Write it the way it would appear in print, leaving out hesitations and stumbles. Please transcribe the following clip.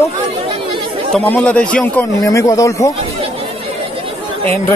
Tomamos la decisión con mi amigo Adolfo en